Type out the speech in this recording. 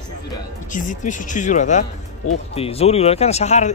270-300 yuradi. Oh, zo'r yurar ekan. Shahar.